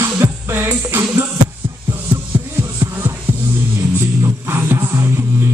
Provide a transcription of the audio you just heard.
That thing in the back of the Benz. I like booty and I like booty.